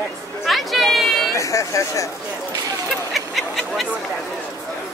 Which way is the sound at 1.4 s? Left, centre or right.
Left.